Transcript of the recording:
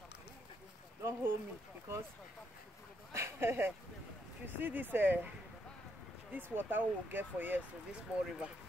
Don't hold me, because if you see this water we get for here, so this small river.